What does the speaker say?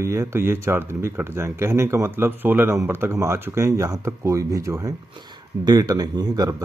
है, तो ये 4 दिन भी कट जाएंगे। कहने का मतलब 16 नवंबर तक हम आ चुके हैं, यहाँ तक कोई भी जो है डेट नहीं है।